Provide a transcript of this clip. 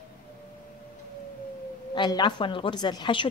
عفوا الغرزة الحشو.